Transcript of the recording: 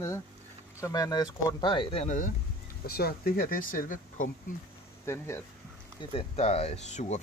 Nede. Så man skruer den bare af dernede. Og så det her, det er selve pumpen. Den her, det er den, der suger.